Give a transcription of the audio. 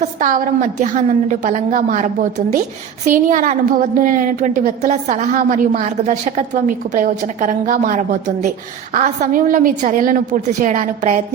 స్థావరం మధ్యాహ్నం నుండి బలంగా మారబోతుంది. సీనియర్ అనుభవజ్ఞులైనటువంటి వ్యక్తుల సలహా మరియు మార్గదర్శకత్వం మీకు ప్రయోజనకరంగా మారబోతుంది. ఆ సమయంలో మీ చర్యలను పూర్తి చేయడానికి.